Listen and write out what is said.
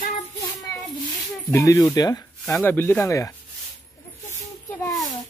बिल्ली भी उठे. कहाँ गया बिल्ली, कहाँ गया? नीचे गया.